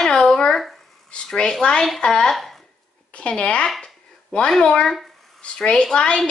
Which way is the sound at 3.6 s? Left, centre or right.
Centre.